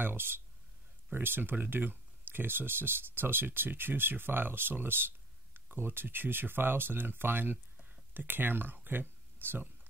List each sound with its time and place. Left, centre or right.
0.0 s speech: right